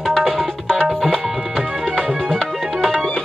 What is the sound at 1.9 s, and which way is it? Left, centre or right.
Music, centre.